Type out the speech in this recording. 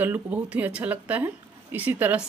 Look बहुत ही अच्छा लगता है। इसी तरह।